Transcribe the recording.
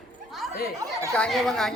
அக்கா அங்கே வாங்க.